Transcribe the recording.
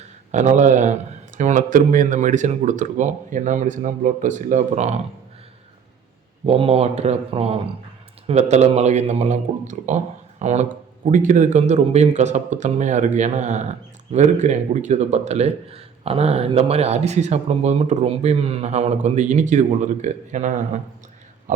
அதனால் இவனை திரும்ப இந்த மெடிசன் கொடுத்துருக்கோம். என்ன மெடிசனாக ப்ளோட்டோசில், அப்புறம் ஓம வாட்ரு, அப்புறம் வெத்தலை மிளகு இந்த மாதிரிலாம் கொடுத்துருக்கோம். அவனுக்கு குடிக்கிறதுக்கு வந்து ரொம்பவும் கசப்புத்தன்மையாக இருக்குது. ஏன்னா வெறுக்கிறேன் குடிக்கிறத பார்த்தாலே. ஆனால் இந்த மாதிரி அரிசி சாப்பிடும்போது மட்டும் ரொம்பவும் அவனுக்கு வந்து இனிக்குது போல் இருக்குது. ஏன்னா.